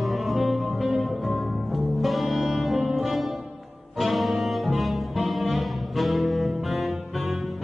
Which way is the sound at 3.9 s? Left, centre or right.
Centre.